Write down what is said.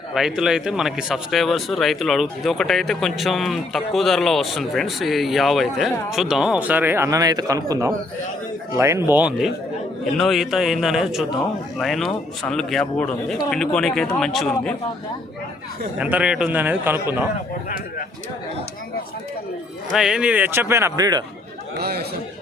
రైతులు అయితే మనకి సబ్స్క్రైబర్స్ రైతులు అడుగు. ఇది ఒకటైతే కొంచెం తక్కువ ధరలో వస్తుంది ఫ్రెండ్స్. ఈ ఆవు అయితే చూద్దాం ఒకసారి, అన్ననైతే కనుక్కుందాం. లైన్ బాగుంది, ఎన్నో ఈత ఏందనేది చూద్దాం. లైను సన్లు గ్యాప్ కూడా ఉంది, పిండుకోనికి అయితే మంచిగా ఉంది. ఎంత రేటు ఉంది అనేది కనుక్కుందాం. అన్న, ఏంది ఇది? హెచ్ఎఫ్ఏనా బ్రీడ్?